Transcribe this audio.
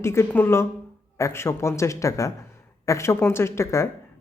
Ticket মূল্য 150 টাকা। 150 টাকায়।